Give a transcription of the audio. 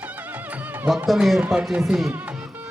వక్తను ఏర్పాటు చేసి.